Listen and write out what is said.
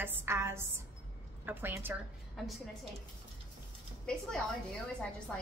This as a planter. I'm just gonna take, basically all I do is I just